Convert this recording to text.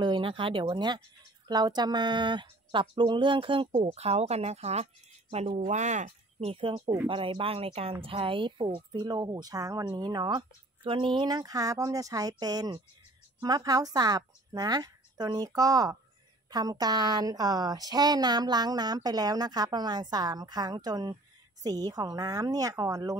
เลยนะคะ เดี๋ยววันนี้ เราจะมาปรับปรุงเรื่องเครื่องปลูกเขากันนะคะ มาดูว่ามีเครื่องปลูกอะไรบ้างในการใช้ปลูกฟิโลหูช้างวันนี้เนาะตัวนี้นะคะป้อมจะใช้เป็น มะพร้าวสับนะ ตัวนี้ก็ ทำการแช่น้ำล้างน้ำไปแล้วนะคะ ประมาณ3ครั้งจนสีของน้ำเนี่ยอ่อนลง